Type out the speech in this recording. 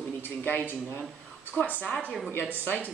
We need to engage in now. It's quite sad hearing what you had to say, to